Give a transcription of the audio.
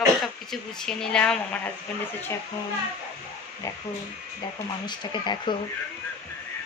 সব কিছু গুছিয়ে নিলাম। আমার হাজব্যান্ড এসেছে এখন। দেখো দেখো মানুষটাকে দেখো।